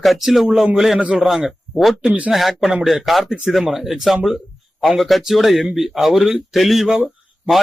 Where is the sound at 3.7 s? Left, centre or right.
Centre.